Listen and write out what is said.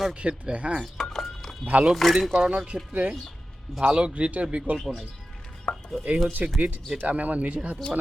ক্ষেত্রে, হ্যাঁ, ভালো ব্রিডিং করানোর ক্ষেত্রে ভালো গ্রিটের বিকল্প নাই। তো এই হচ্ছে গ্রিট, যেটা আমি আমার নিজের হাতে বানাই।